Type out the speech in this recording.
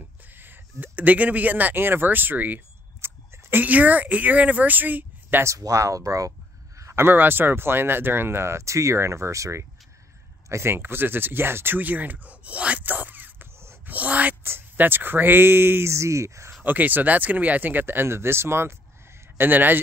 They're going to be getting that anniversary. 8 year anniversary? That's wild, bro. I remember I started playing that during the 2-year anniversary, I think. Was it this? Yeah, 2-year anniversary. What the? What? That's crazy. Okay, so that's going to be, I think, at the end of this month. And then